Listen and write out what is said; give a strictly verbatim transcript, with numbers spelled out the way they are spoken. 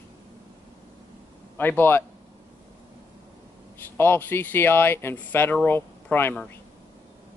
I bought all C C I and Federal primers.